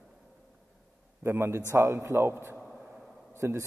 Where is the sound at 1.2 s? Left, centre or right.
Right.